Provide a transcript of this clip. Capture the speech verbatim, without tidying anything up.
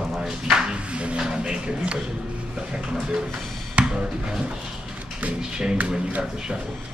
Online it's easy, and then when I make it, it's like, what the heck am I doing? Things change when you have to shuffle.